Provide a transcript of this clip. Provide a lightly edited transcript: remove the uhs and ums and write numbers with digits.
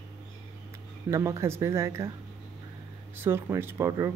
नमक हस्बे ज़ायका, सुर्ख मिर्च पाउडर।